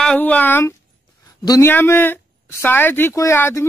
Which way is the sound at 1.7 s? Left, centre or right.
Left.